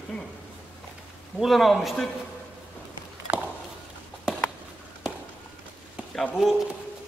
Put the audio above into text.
Değil mi? Buradan almıştık. Ya bu.